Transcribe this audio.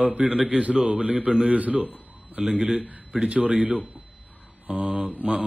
പീഡന കേസിലോ അല്ലെങ്കിൽ പെണ്ണ് കേസിലോ അല്ലെങ്കിൽ പിടിച്ചുപറിയിലോ.